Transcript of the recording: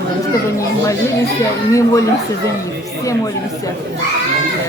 Чтобы они молились, и мы молимся за них, все молимся.